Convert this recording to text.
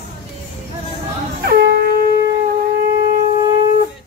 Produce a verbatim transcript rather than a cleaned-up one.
(no speech)